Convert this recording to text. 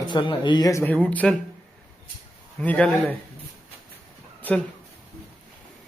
चल ना. ए यश भाई, उठ, चल, निघालेलं आहे, चल.